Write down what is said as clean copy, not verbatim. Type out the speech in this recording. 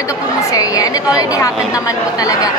The Kumu serye. And it already happened naman po talaga.